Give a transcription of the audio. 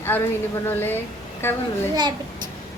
आरोहीने बनवले, काय बनवले? रॅबिट.